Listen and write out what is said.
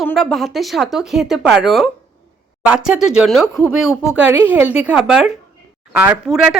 তোমরা ভাতের সাথেও খেতে পারো। বাচ্চাদের জন্য খুবই উপকারী হেলদি খাবার। আর পুরাটা।